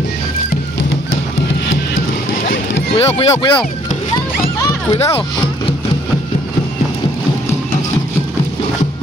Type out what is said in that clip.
Cuidado, cuidado, cuidado. Cuidado.